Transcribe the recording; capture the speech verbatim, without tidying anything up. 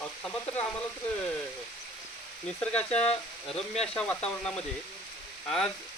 अहो, थांबा तर, आम्हाला तर निसर्गाच्या रम्य अशा वातावरणामध्ये आज.